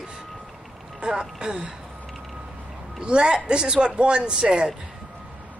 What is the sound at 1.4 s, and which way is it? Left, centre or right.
Speech, centre.